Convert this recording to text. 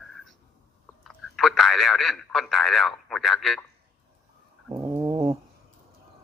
ผู้ตายแล้วเด้ คนตายแล้ว ฮู้จักอยู่ โอ้